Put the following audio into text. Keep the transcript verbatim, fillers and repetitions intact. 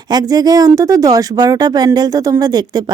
এক জায়গায় অন্তত দশ বারোটা প্যান্ডেল তো তোমরা দেখতে।